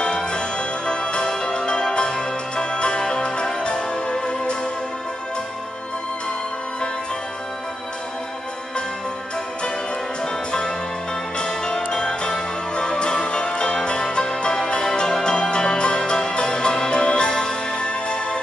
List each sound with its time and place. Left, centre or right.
0.0 s music: left
11.3 s music: left